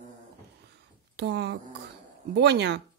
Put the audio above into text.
Так, Боня.